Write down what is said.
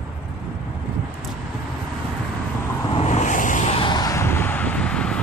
(no speech)